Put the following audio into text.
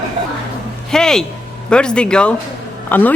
Hey, birthday girl! А ну.